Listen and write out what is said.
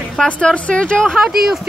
Pastor Sergio, how do you feel?